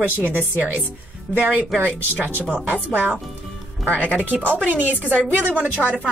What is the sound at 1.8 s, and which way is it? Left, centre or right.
A woman's voice, right.